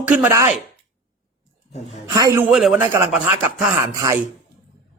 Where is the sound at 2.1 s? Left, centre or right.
Centre.